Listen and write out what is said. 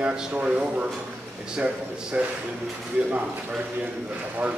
That story over, except it's set in Vietnam, right at the end of our.